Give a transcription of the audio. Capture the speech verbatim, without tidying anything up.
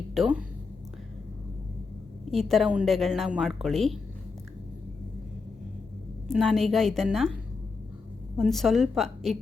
ಹಿಟ್ಟು ಈ ಥರ ಉಂಡೆಗಳನ್ನ ಮಾಡ್ಕೊಳ್ಳಿ. ನಾನೀಗ ಇದನ್ನು ಒಂದು ಸ್ವಲ್ಪ ಹಿಟ್ಟು.